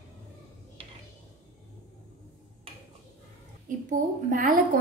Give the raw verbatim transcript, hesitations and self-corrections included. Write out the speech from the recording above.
இப்போது மேலே.